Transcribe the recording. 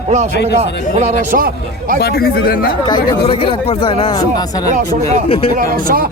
1500 টাকা, 1500। বাটি নিচে দেন না। কাইটা ঘুরে কি রাখবার যায় না। 1500 টাকা, 1500।